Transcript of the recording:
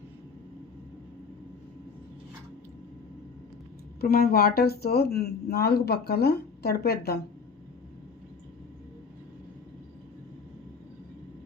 ఇప్పుడు మనం వాటర్తో నాలుగు పక్కల తడిపేద్దాం.